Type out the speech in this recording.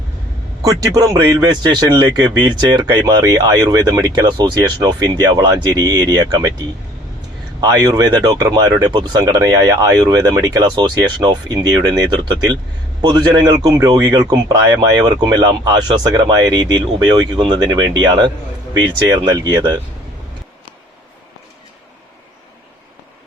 Kuttippuram railway സ്റ്റേഷനിലേക്ക് wheelchair കൈമാറി Ayurveda medical association of India Valanchery area committee. Ayurveda ഡോക്ടർമാരുടെ പൊതുസംഘടനയായ Ayurveda medical association of ഇന്ത്യയുടെ നേതൃത്വത്തിൽ പൊതുജനങ്ങൾക്കും രോഗികൾക്കും പ്രായമായവർക്കുമെല്ലാം ആശ്വാസകരമായ രീതിയിൽ ഉപയോഗിക്കുന്നതിന് വേണ്ടിയാണ് വീൽചെയർ നൽകിയത്.